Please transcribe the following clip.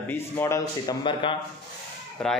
20 model सितंबर का, price.